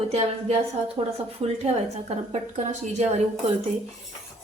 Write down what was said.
त्यावेळेस गॅस हा थोडासा फुल ठेवायचा, कारण पटकन अशी ज्वारी उकळते.